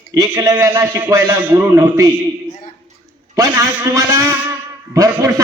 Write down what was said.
एकलव्याला शिकवायला गुरु नव्हते, पण आज तुम्हाला भरपूर.